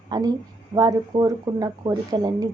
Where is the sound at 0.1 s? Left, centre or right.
Centre.